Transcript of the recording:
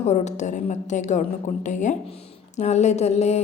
ಹೊರಡ್ತಾರೆ ಮತ್ತೆ ಗೌಡನಕುಂಟೆಗೆ. ಅಲ್ಲೇದಲ್ಲೇ.